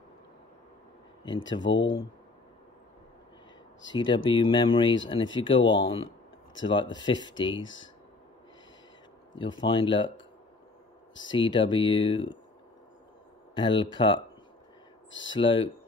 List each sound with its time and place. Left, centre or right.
1.6 s speech: left
3.9 s speech: centre
9.4 s speech: centre
11.3 s speech: centre
13.6 s speech: centre
15.0 s speech: left
15.3 s speech: centre